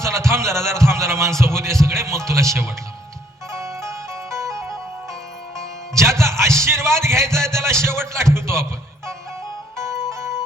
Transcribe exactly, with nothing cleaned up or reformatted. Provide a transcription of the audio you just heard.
चला थांब जरा, जरा थांब जरा, माणसं होते सगळे, मग तुला शेवटला म्हणतो. ज्याचा आशीर्वाद घ्यायचा आहे त्याला शेवटला ठेवतो आपण.